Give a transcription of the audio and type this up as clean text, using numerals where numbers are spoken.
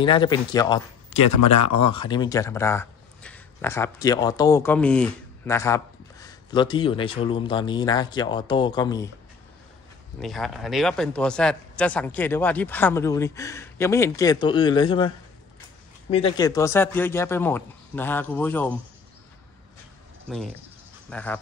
นี่น่าจะเป็นเกียร์ธรรมดาอ๋อคันนี้เป็นเกียร์ธรรมดา นะครับ เกียร์ออโต้ก็มีนะครับ รถที่อยู่ในโชว์รูมตอนนี้นะ เกียร์ออโต้ก็มี นี่ครับอันนี้ก็เป็นตัว Z จะสังเกตได้ว่าที่พามาดูนี่ ยังไม่เห็นเกรดตัวอื่นเลยใช่ไหม มีแต่เกรดตัว Z เยอะแยะไปหมดนะฮะคุณผู้ชม นี่ นะครับ